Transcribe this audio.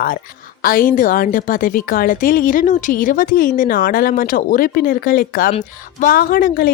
5 ஆண்டு பதவிக்காலத்தில் 225 நாடாளுமன்ற உறுப்பினர்களுக்கு வாகனங்களை